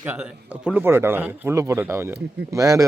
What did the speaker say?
புல்லு போட்டுட்டா, புல்லு போட்டுட்டா கொஞ்சம் மேனு.